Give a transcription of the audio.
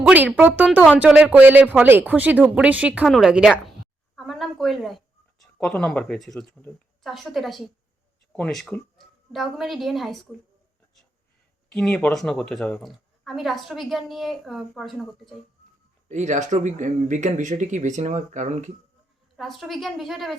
ধূপগুড়ির প্রত্যন্ত অঞ্চলের কোয়েলের ফলে খুশি ধূপগুড়ির শিক্ষানুরাগীরা। আমার নাম কোয়েল রায়। আচ্ছা, কত নাম্বার পেয়েছিস উচ্চ মাধ্যমিক? 483। কোন school? Daukumari DN high school. কি নিয়ে পড়াশোনা করতে চাও এখন? আমি রাষ্ট্রবিজ্ঞান নিয়ে পড়াশোনা করতে চাই। এই রাষ্ট্রবিজ্ঞান বিষয়টি কি বেছে নেওয়ার কারণ কি? রাষ্ট্রবিজ্ঞান বিষয়টা বেছে